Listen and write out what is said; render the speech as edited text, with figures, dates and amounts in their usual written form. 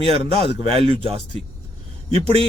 இருந்தால் அதுக்கு வேல்யூ ஜாஸ்தி. இப்படி.